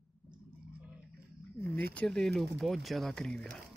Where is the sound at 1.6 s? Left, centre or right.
Left.